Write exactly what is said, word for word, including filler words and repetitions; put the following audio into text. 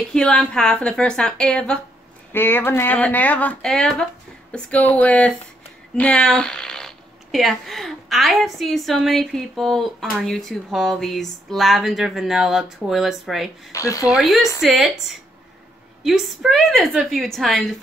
Key lime pie for the first time ever. Ever, never, never. Ever. Let's go with, now, yeah. I have seen so many people on YouTube haul these lavender vanilla toilet spray. Before you sit, you spray this a few times.